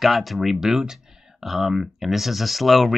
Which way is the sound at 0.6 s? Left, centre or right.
Centre.